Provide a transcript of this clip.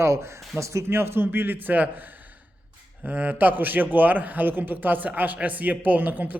Наступні автомобілі це також Jaguar, але комплектація HSE, повна комплектація.